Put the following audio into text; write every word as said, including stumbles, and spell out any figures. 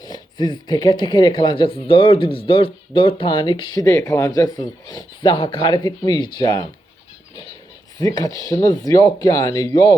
Siz teker teker yakalanacaksınız. Dördünüz, dört, dört tane kişi de yakalanacaksınız. Size hakaret etmeyeceğim. Sizin kaçışınız yok yani, yok.